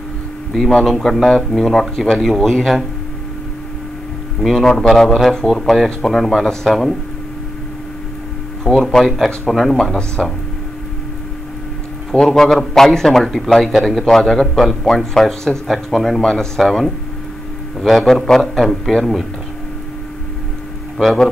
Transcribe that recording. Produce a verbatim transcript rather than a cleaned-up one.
B मालूम करना है, म्यू नॉट की वैल्यू वही है, म्यू नॉट बराबर है four pi exponent minus seven, four pi exponent minus seven. Four को अगर पाई से मल्टीप्लाई करेंगे तो आ जाएगा twelve point five six exponent minus seven weber per ampere metre, weber.